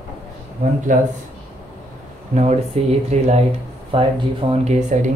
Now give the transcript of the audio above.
OnePlus Nord CE3 Lite 5G phone की setting.